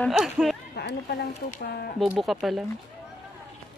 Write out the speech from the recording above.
Paano pa lang to pa? Bobo ka pa lang.